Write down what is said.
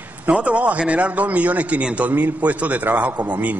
Nosotros vamos a generar 2.500.000 puestos de trabajo como mínimo.